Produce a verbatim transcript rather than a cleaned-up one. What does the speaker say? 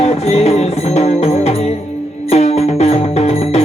सोहळे.